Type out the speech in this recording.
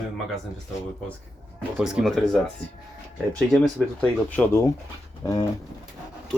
Magazyn wystawowy Polskiej Motoryzacji. Przejdziemy sobie tutaj do przodu. Tu